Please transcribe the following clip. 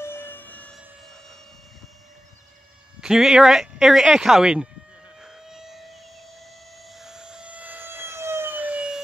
Can you hear it echoing?